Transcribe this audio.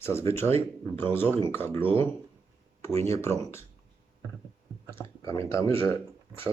Zazwyczaj w brązowym kablu płynie prąd. Pamiętamy, że